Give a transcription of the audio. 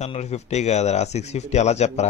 650 కాదురా, 650 అలా చెప్పరా.